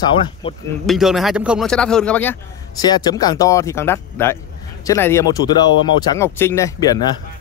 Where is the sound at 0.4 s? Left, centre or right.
Centre.